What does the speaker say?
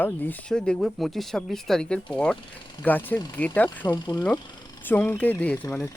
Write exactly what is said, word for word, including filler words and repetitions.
নিশ্চয়ই দেখবে পঁচিশ ছাব্বিশ তারিখের পর গাছের গেট আপ সম্পূর্ণ চমকে দিয়েছে, মানে।